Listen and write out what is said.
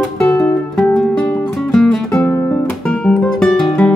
(no speech)